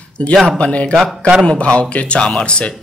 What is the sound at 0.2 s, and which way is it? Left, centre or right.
Speech, left.